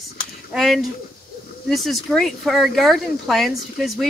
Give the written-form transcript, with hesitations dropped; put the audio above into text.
And this is great for our garden plans because we